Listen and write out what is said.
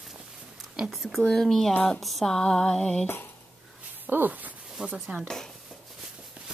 It's gloomy outside. Ooh, what's that sound?